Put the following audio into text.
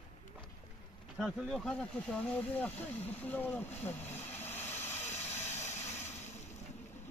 Satılıyor kazak kötü. Ana o bir yaxshi, pullar olam.